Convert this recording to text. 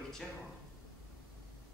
Čeho?